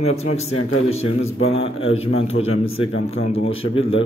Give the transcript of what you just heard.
Yaptırmak isteyen kardeşlerimiz bana Ercüment Hocam Instagram kanalından ulaşabilirler.